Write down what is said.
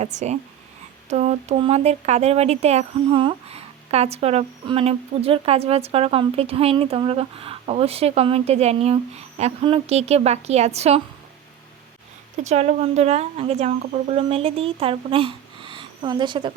গেছে। তো তোমাদের কাদের বাড়িতে এখনও কাজ করা মানে পুজোর কাজ বাজ করা কমপ্লিট হয়নি, তোমরা অবশ্যই কমেন্টে জানিও এখনও কে কে বাকি আছো। তো চলো বন্ধুরা, আগে জামা কাপড়গুলো মেলে দিই, তারপরে তোমাদের সাথে।